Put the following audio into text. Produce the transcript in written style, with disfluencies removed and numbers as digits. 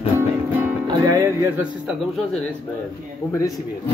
Aliás, Elias vai ser cidadão juazeirense, por merecimento.